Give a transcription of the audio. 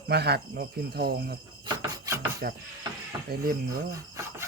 มาหักนกพินทองครับ จับ ไปเล่นก็